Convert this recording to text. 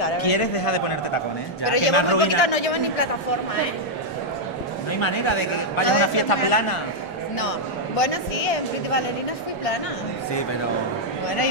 ¿Quieres dejar de ponerte tacones? Ya, que me Pero llevo muy poquito, no llevo ni plataforma, ¿eh? No hay manera de que vayas a una fiesta plana. No. Bueno, sí, en Pretty Bailarinas fui plana. Sí, pero... Bueno,